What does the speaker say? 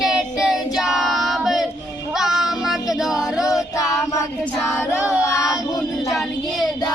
কেটে যাবে। তামাক ধরো, তামাক ছাড়ো, আগুন জ্বালিয়ে দাও।